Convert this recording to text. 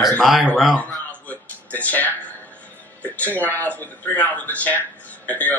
9 rounds. 3 rounds with the champ, the 2 rounds with the 3 rounds with the champ, and 3